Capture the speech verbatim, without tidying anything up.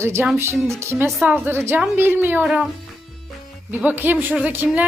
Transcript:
Saldıracağım şimdi, kime saldıracağım bilmiyorum. Bir bakayım şurada kimler.